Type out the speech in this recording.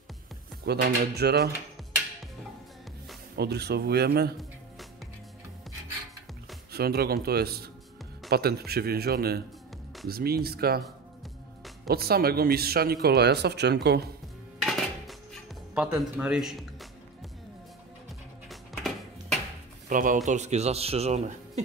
Wkładamy edgera. Odrysowujemy. Swoją drogą to jest patent przywieziony z Mińska od samego mistrza Nikolaja Sawczenko. Patent na rysik. Prawa autorskie zastrzeżone.